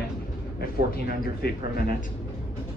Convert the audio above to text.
At 1,400 feet per minute.